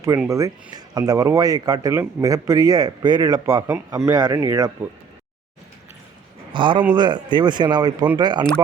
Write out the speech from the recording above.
என்பது அந்த வருவாயை காட்டிலும் மிகப்பெரிய பேரிழப்பாகும் அம்மையாரின் இழப்பு. ஆரமுத தேவசேனாவை போன்ற.